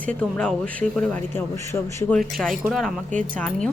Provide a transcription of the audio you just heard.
তোমরা অবশ্যই করে বাড়িতে অবশ্যই অবশ্যই করে ট্রাই করো আর আমাকে জানিও।